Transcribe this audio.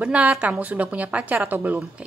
Benar, kamu sudah punya pacar atau belum? Kayak